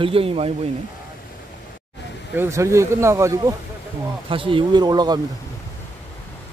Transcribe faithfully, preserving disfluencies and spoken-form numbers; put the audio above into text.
절경이 많이 보이네. 여기서 절경이 끝나가지고 어, 다시 위로 올라갑니다.